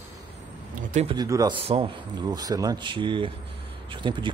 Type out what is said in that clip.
O tempo de duração do selante, acho que o tempo de